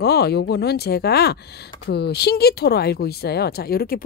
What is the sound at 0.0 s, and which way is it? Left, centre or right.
Speech, left.